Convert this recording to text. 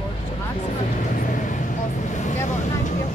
Božića Maksima, osuđenog. Evo, najprije.